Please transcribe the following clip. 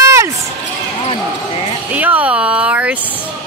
Yours!